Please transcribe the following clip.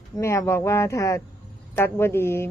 แม่บอกว่าถ้าตัดบ่ดี